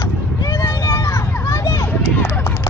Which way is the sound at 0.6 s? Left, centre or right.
Left.